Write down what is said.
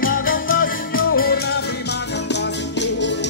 Canta signora, prima canta signora.